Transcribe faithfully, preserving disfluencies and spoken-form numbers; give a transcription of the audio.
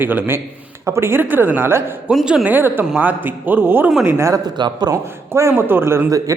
வண்டிகளுமே. அப்படி இருக்கிறதுனால கொஞ்சம் நேரத்தை மாற்றி ஒரு ஒரு மணி நேரத்துக்கு அப்புறம் கோயம்புத்தூர்லேருந்து.